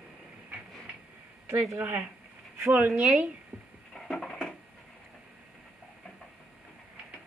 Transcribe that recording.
Tutaj trochę wolniej.